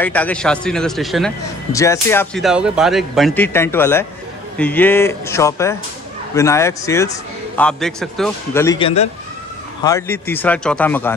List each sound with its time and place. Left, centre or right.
0.0 s a man's voice: centre